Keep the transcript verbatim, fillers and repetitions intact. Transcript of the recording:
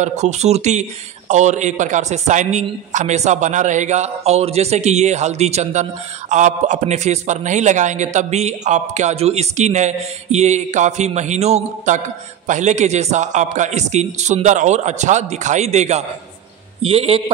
खूबसूरती और एक प्रकार से शाइनिंग हमेशा बना रहेगा। और जैसे कि ये हल्दी चंदन आप अपने फेस पर नहीं लगाएंगे तब भी आपका जो स्किन है ये काफ़ी महीनों तक पहले के जैसा आपका स्किन सुंदर और अच्छा दिखाई देगा। ये एक।